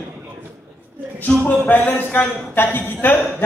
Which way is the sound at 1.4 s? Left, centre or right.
Left.